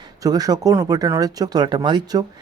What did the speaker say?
চোখের শখ করুন, উপরটা নরের চোখ, তলাটা মাদির চোখ।